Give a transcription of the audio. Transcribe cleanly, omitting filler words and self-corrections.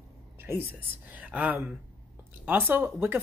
Jesus. Also, Wicca.